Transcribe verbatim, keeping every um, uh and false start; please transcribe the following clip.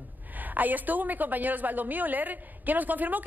Ahí estuvo mi compañero Osvaldo Müller, quien nos confirmó que